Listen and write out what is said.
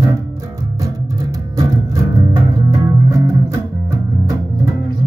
(no speech)